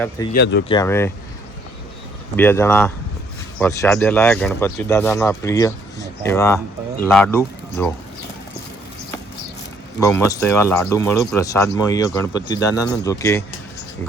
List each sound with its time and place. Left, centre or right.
0.3 s speech: left
0.7 s speech: centre
2.3 s speech: centre
10.0 s speech: centre